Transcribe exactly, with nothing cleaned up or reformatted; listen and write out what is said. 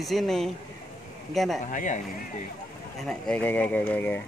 Di sini. Enggak enak. Bahaya ini mesti. Enak kayak kayak kayak kayak kayak.